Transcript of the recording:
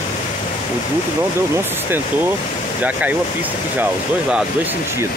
O duto não sustentou, já caiu a pista aqui já, os dois lados, dois sentidos.